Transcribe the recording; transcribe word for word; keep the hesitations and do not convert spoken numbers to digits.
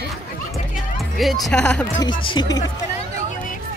Good job, Peachy.